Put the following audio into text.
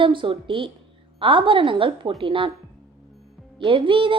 சூட்டி ஆபரணங்கள் பூட்டினான். எவ்வித